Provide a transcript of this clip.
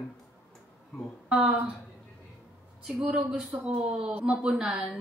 Mo. Siguro gusto ko mapunan.